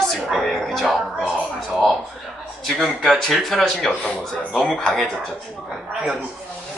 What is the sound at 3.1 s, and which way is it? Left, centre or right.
A man's voice, centre.